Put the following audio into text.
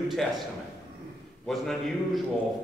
Testament. It wasn't unusual.